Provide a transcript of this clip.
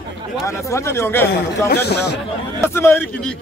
Bwana, siwache niongee bwana, utaongea nyuma yangu. Nasema Eric Kindiki.